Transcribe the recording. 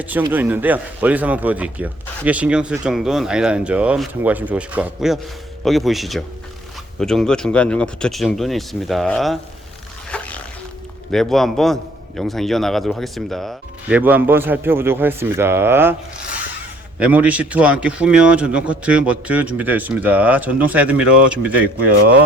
정도 있는데요. 멀리서 한번 보여드릴게요. 크게 신경 쓸 정도는 아니라는 점 참고하시면 좋으실 것 같고요. 여기 보이시죠? 요 정도 중간중간 붓터치 정도는 있습니다. 내부 한번 영상 이어나가도록 하겠습니다. 내부 한번 살펴보도록 하겠습니다. 메모리 시트와 함께 후면 전동 커튼 버튼 준비되어 있습니다. 전동 사이드 미러 준비되어 있고요.